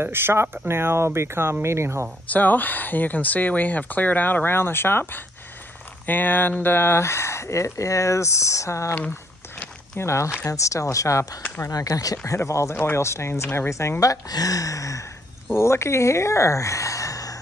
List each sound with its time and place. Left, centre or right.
0.0 s speech: right
2.2 s speech: left
9.9 s speech: left
11.7 s speech: left
12.4 s speech: left
12.7 s speech: left
13.0 s speech: left
14.3 s speech: left
15.5 s speech: left